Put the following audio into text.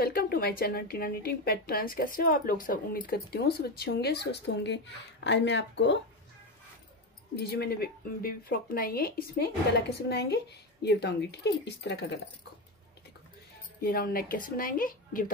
Welcome to my channel Tina knitting patterns. कैसे हो आप लोग सब? उम्मीद करती हूँ सब अच्छे होंगे, स्वस्थ होंगे। आज मैं आपको ये जो मैंने बेबी फ्रॉक बनाई है इसमें गला कैसे बनाएंगे ये बताऊंगी, ठीक है। इस तरह का गला देखो, देखो ये राउंड नेक कैसे बनाएंगे ये।